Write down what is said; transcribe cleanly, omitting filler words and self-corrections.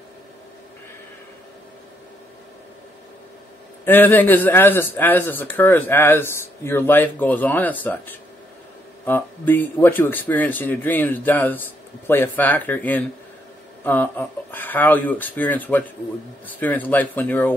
And the thing is, as this occurs, as your life goes on as such, what you experience in your dreams does play a factor in how you experience life when you're